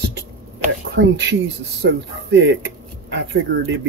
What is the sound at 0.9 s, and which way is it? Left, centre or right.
Speech, right.